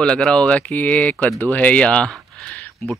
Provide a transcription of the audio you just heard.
लग रहा होगा कि ये कद्दू है या।